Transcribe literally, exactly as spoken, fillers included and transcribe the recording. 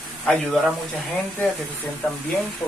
Ayudar a mucha gente a que se sientan bien.